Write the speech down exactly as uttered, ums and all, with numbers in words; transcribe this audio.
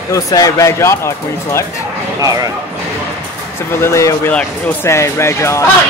It'll say Rage Art, like when you select. Oh, right. So for Lily, it'll be like, it'll say Rage Art.